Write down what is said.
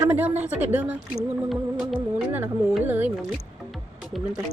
ทำเหมือนเดิมนะ step เดิมเลยหมุนหมุนหมุนหมุนหมุนหมุนหมุนหมุนนั่นนะคะหมุนเลยหมุน หมุนมันไป